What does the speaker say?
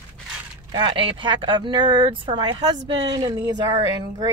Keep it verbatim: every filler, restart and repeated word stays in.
Got a pack of Nerds for my husband, and these are in gray.